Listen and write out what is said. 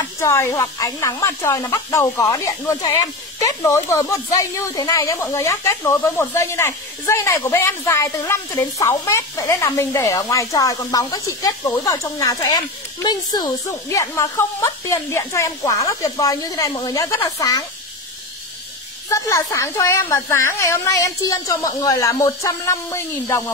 Trời hoặc ánh nắng mặt trời là bắt đầu có điện luôn cho em. Kết nối với một dây như thế này nhé mọi người nhé. Kết nối với một dây như này. Dây này của bên em dài từ 5 cho đến 6 mét. Vậy nên là mình để ở ngoài trời, còn bóng các chị kết nối vào trong nhà cho em. Mình sử dụng điện mà không mất tiền điện cho em, quá là tuyệt vời như thế này mọi người nhé. Rất là sáng. Rất là sáng cho em. Và giá ngày hôm nay em tri ân cho mọi người là 150.000 đồng.